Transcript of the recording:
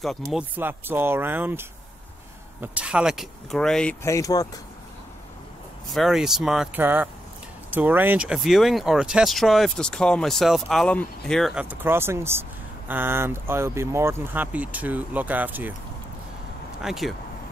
Got mud flaps all around, metallic grey paintwork. Very smart car. To arrange a viewing or a test drive, just call myself, Alan, here at the Crossings, and I'll be more than happy to look after you. Thank you.